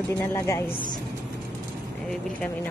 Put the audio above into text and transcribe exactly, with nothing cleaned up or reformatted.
Dinala, guys. Ay, bibili kami ng